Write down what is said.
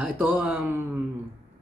Ito ang